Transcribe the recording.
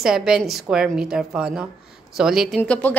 7 square meter po, no? So, ulitin ko po.